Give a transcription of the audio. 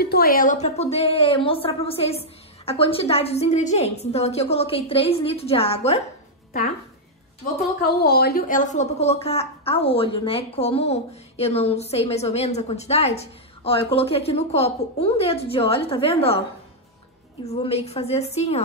Ela pra poder mostrar pra vocês a quantidade dos ingredientes. Então aqui eu coloquei 3 litros de água, tá? Vou colocar o óleo, ela falou pra colocar a olho, né? Como eu não sei mais ou menos a quantidade, ó, eu coloquei aqui no copo um dedo de óleo, tá vendo, ó? E vou meio que fazer assim, ó.